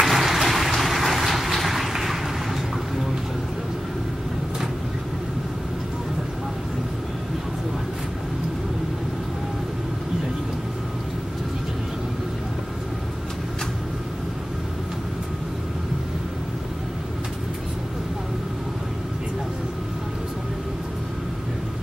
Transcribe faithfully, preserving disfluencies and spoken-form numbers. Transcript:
一人一个，就是一个人一个。